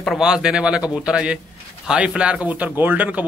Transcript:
प्रवास देने वाले कबूतर है ये, हाई फ्लायर कबूतर, गोल्डन कबूतर।